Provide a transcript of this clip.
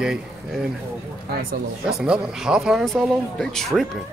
And Han Solo. That's another half Han Solo? They tripping.